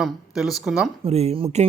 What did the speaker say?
తెలుసుకుందాం. మరి ముఖ్యంగా.